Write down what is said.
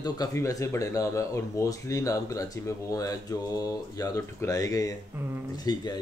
तो काफ़ी वैसे बड़े नाम है और मोस्टली नाम कराची में वो हैं जो या तो ठुकराए गए हैं, ठीक है।